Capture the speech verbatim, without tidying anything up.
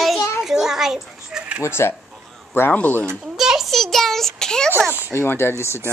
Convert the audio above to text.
What's that? Brown balloon. This is Caleb. Oh, you want Daddy to sit down?